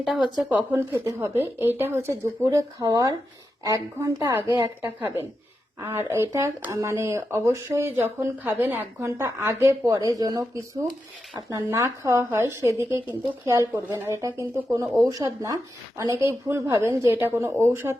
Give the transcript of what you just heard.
এটা হচ্ছে কখন খেতে হবে, এইটা হচ্ছে দুপুরে খাওয়ার 1 ঘন্টা আগে একটা খাবেন। আর এটা মানে অবশ্যই যখন খাবেন 1 ঘন্টা আগে পরে যেন কিছু আপনার না খাওয়া হয় সেদিকে কিন্তু খেয়াল করবেন। আর এটা কিন্তু কোনো ঔষধ না, অনেকেই ভুল ভাবেন যে এটা কোনো ঔষধ।